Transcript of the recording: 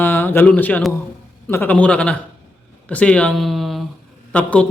Galon na siya, no? Nakakamura ka na. Kasi ang top coat.